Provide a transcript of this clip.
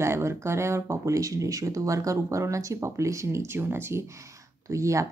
Worker है और population ratio, तो वर्कर ऊपर होना चाहिए, पॉपुलेशन नीचे होना चाहिए। तो ये आप।